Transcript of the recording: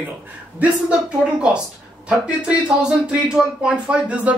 This is the total cost, 33,312.5. This is the